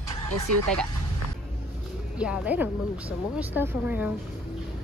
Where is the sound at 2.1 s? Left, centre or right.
Centre.